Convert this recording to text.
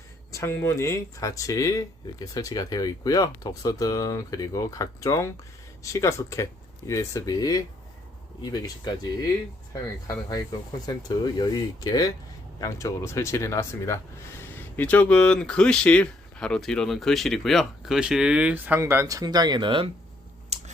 창문이 같이 이렇게 설치가 되어 있고요. 독서등 그리고 각종 시가 소켓, USB 220까지 사용이 가능하게끔 콘센트 여유있게 양쪽으로 설치를 해놨습니다. 이쪽은 거실, 바로 뒤로는 거실이고요. 거실 상단 창장에는